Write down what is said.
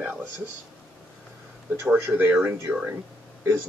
Analysis. The torture they are enduring is